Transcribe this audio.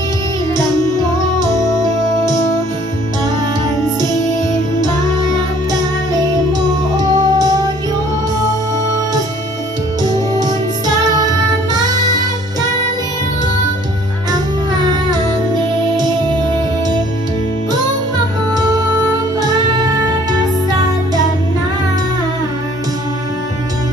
Lambo pansin makalimo, O Diyos, unsa magkalihok ang langit, gugma mo para sa tanan.